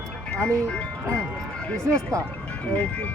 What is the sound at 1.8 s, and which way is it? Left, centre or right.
Speech, right.